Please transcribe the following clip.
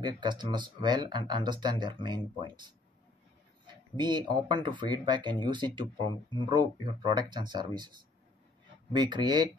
Customers well and understand their main points. Be open to feedback and use it to improve your products and services. Be creative.